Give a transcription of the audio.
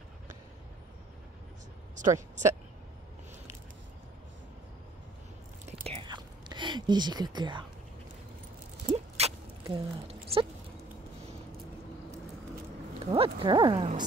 Story, sit. Good girl. Easy, good girl. Come on. Good. Sit. Good girl.